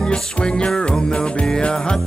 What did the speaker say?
You swing your own, there'll be a hot